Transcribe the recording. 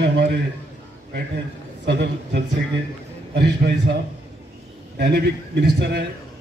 हमारे बैठे सदर जलसे के हरीश भाई साहब, डायनेमिक मिनिस्टर है।